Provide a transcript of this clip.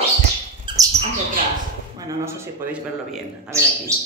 Hacia atrás. Bueno, no sé si podéis verlo bien. A ver aquí.